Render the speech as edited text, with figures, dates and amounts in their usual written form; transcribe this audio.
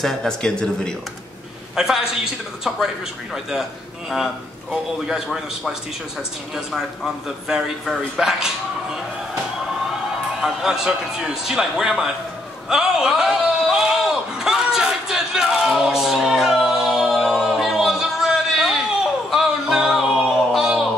Let's get into the video. In fact, actually, you see them at the top right of your screen right there. All the guys wearing those Splyce t-shirts has Team Desmide on the very, very back. I'm so confused. She like, where am I? Oh! Oh! Rejected! No! Oh. No! He wasn't ready! Oh, no! Oh!